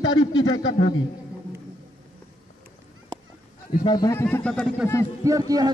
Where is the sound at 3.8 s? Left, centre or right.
Centre.